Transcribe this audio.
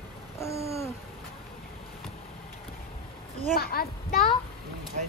응. 예. 왔어? 잘.